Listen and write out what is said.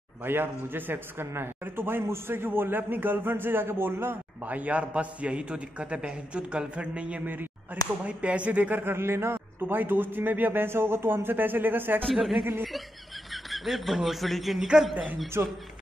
भाई यार मुझे सेक्स करना है। अरे तो भाई मुझसे क्यों बोल रहा है, अपनी गर्लफ्रेंड से जाके बोलना। भाई यार बस यही तो दिक्कत है, बहनचोद गर्लफ्रेंड नहीं है मेरी। अरे तो भाई पैसे देकर कर लेना। तो भाई दोस्ती में भी अब ऐसा होगा तो हमसे पैसे लेगा सेक्स करने के लिए। अरे भोसड़ी के निकल बहनचोद।